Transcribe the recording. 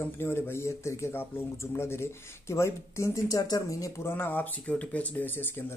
Company वाले भाई एक तरीके का आप लोगों को जुमला दे रहे कि भाई 3-3 4-4 महीने पुराना आप security patch devices के अंदर।